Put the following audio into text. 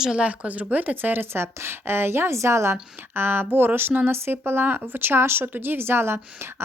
Дуже легко зробити цей рецепт. Я взяла борошно, насипала в чашу, тоді взяла